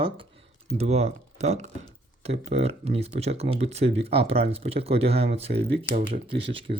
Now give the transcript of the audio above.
Так, два, так. Тепер, ні, спочатку, мабуть, цей бік. А, правильно, спочатку одягаємо цей бік, я вже трішечки.